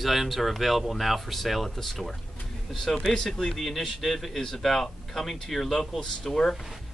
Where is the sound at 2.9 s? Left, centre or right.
Left.